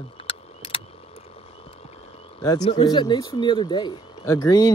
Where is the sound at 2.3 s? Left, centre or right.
Centre.